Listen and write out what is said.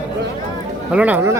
হলো না, হলো না।